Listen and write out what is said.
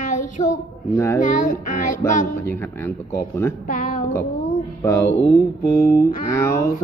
ឈូក នៅឯបឹងយើងហាត់អានប្រកបណាប្រកបបើអ៊ូពូអោ។